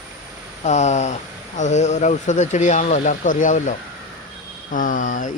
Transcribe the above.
അത് ഒരു ഔഷധ ചെടിയാണല്ലോ, എല്ലാവർക്കും അറിയാമല്ലോ.